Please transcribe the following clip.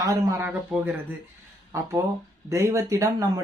தாறுமாறாக போகிறது. அப்போ தெய்வத்திடம் நம்ம.